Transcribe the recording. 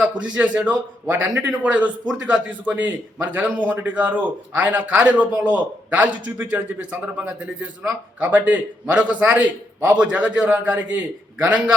కృషి చేశాడో వాటన్నిటిని కూడా ఈరోజు స్ఫూర్తిగా తీసుకొని మన జగన్మోహన్ రెడ్డి గారు ఆయన కార్యరూపంలో దాల్చి చూపించాడని చెప్పి సందర్భంగా తెలియజేస్తున్నాం. కాబట్టి మరొకసారి బాబు జగజ్జీవనరావు గారికి ఘనంగా.